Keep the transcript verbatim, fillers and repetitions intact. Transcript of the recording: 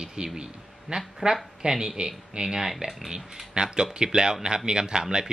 ที วี นะครับ แค่นี้เองง่ายๆแบบนี้นะครับ จบคลิปแล้วนะครับ มีคำถามอะไร